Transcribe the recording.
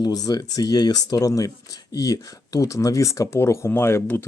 З цієї сторони. І тут навіска пороху має бути.